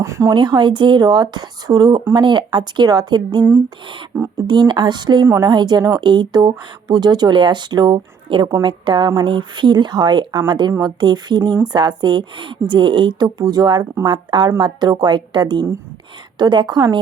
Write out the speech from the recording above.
মনে হয় যে রথ শুরু, মানে আজকে রথের দিন দিন আসলেই মনে হয় যেন এই তো পুজো চলে আসলো, এরকম একটা মানে ফিল হয় আমাদের মধ্যে, ফিলিংস আসে যে এই তো পুজো আর মাত্র কয়েকটা দিন। তো দেখো আমি।